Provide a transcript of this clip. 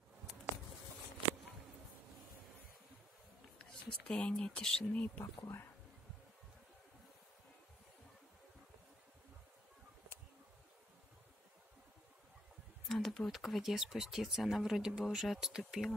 Состояние тишины и покоя. Надо будет к воде спуститься, она вроде бы уже отступила.